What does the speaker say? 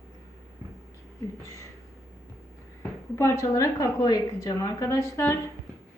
3. Bu parçalara kakao ekleyeceğim arkadaşlar.